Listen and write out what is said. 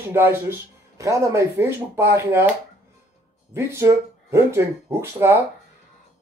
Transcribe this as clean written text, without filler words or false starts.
Merchandises. Ga naar mijn Facebookpagina Wietse Hunting Hoekstra.